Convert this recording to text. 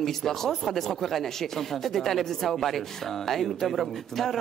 მისვლა, ხო, სხვადასხვა ქვეყანაში და დეტალებზე საუბარი, იმიტომ რომ.